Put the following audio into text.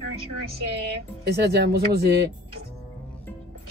もしもし。え、セラちゃん、もしもし。